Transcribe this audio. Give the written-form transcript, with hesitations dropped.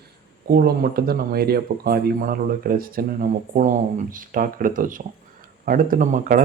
கூலம் மட்டும்தான் நம்ம ஏரியா பக்கம் அதிகமான அளவில் கிடச்சிச்சின்னு நம்ம கூலம் ஸ்டாக் எடுத்து வச்சோம். அடுத்து நம்ம கடல்.